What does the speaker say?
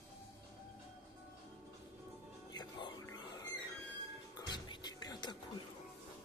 Nie wolno, ale kosmici mnie atakują.